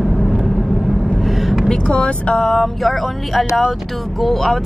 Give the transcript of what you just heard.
Because you are only allowed to go.